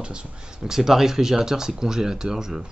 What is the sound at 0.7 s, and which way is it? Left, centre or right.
Speech, centre.